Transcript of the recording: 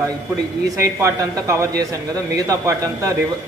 ఇప్పుడు ఈ side part అంతా కవర్ చేశాను కదా, మిగతా పార్ట్ అంతా.